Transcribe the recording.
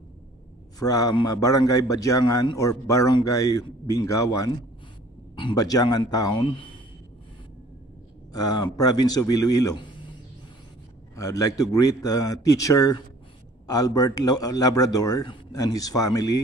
From Barangay Badiangan or Barangay Bingawan, Badiangan Town, province of Iloilo. I'd like to greet teacher Albert Labrador and his family.